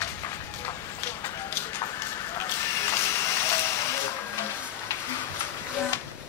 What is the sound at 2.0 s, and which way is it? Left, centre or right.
Vehicle, left.